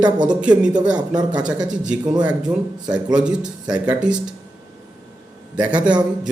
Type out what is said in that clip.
পদক্ষেপ নিতে হবে, আপনার কাছাকাছি যে কোনো একজন সাইকোলজিস্ট, সাইকাট্রিস্ট দেখাতে হবে।